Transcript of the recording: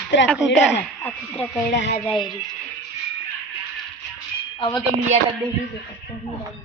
આ કૂતરા કઈડા હા જાય રહ્યું. હવે તો બિયા દેખી.